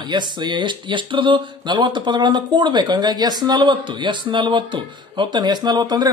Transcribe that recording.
S ಎಷ್ಟರದು 40 ಪದಗಳನ್ನು ಕೂಡಬೇಕು. ಹಂಗಾಗಿ ಎಸ್ 40, ಎಸ್ 40 ಹೌದಾನೆ? ಎಸ್ 40 ಅಂದ್ರೆ.